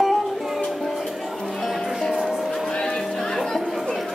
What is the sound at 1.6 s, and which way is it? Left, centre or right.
Music, centre.